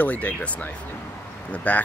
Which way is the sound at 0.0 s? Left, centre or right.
Centre.